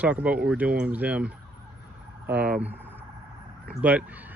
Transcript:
Talk about what we're doing with them. But